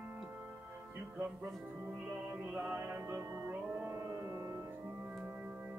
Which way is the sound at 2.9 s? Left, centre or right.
Right.